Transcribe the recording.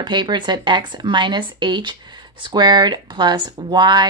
Paper, it said x minus h squared plus y.